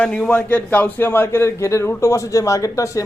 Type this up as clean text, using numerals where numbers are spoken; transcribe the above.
New market Gausia মার্কেটের গেটের উল্টো পাশে যে মার্কেটটা, সেই।